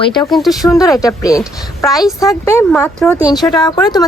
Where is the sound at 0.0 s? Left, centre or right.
Centre.